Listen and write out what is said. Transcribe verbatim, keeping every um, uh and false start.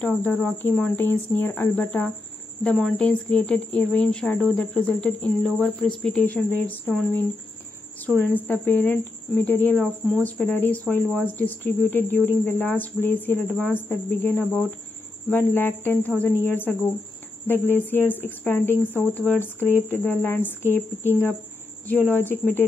Of the Rocky Mountains near Alberta. The mountains created a rain shadow that resulted in lower precipitation rates downwind. Students, the parent material of most prairie soil was distributed during the last glacial advance that began about one lakh ten thousand years ago. The glaciers expanding southward scraped the landscape, picking up geologic material.